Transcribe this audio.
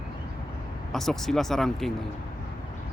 Pasok sila sa ranking. Ayan.